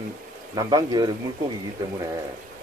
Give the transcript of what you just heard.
남방 계열의 물고기이기 때문에.